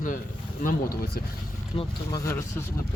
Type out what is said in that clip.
Намотуватися. Ну, то ми зараз це.